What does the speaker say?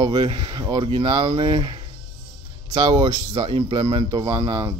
Nowy, oryginalny. Całość zaimplementowana.